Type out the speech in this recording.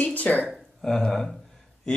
Teacher. Aham.